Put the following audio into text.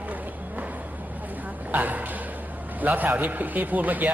อ่ะ แล้วแถวที่พี่พูดเมื่อกี้